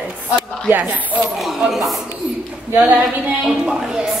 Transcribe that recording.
Yes. All the vibes. Y'all got everything? Yes.